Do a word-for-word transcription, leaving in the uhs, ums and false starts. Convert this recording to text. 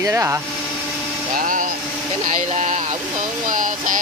Đó hả? Dạ, cái này là ổng xe.